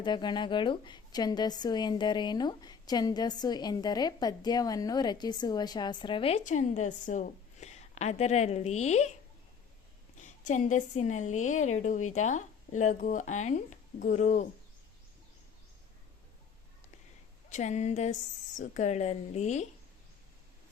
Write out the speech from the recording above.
ಗಣಗಳು. ಛಂದಸ್ಸು ಎಂದರೇನು? ಛಂದಸ್ಸು ಎಂದರೆ ಪದ್ಯವನ್ನು ರಚಿಸುವ ಶಾಸ್ತ್ರವೇ ಛಂದಸ್ಸು. ಅದರಲ್ಲಿ ಛಂದಸ್ಸಿನಲ್ಲಿ ಎರಡು ವಿಧ, ಲಘು ಅಂಡ್ ಗುರು. ಛಂದಸ್ಸುಗಳಲ್ಲಿ.